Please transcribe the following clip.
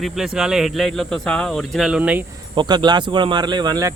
Replace కాలే. Head లైట్లతో సహా ఒరిజినల్ ఉన్నాయి. ఒక్క గ్లాస్ కూడా మారలే. 1 lakh.